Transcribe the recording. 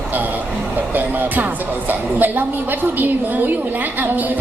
ดัดแปลงมาเป็นไส้กรอกอีสานดู เหมือนเรามีวัตถุดิบหมูอยู่แล้วอ่ะมี